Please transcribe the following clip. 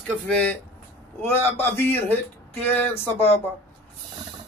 קפה, ובאוויר, כן, סבבה.